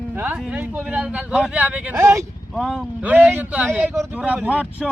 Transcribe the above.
হ্যাঁ, এই কবিরাজ তাহলে ধরবি আমি কিন্তু। এই ধরবি কিন্তু আমি। এই গরু তুই তোরা ভটস।